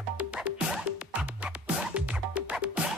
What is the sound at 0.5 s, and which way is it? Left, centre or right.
Music, right.